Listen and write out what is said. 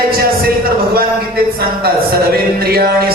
असेल तर भगवान गीतेत सांगतात, सर्वेंद्रियाणि.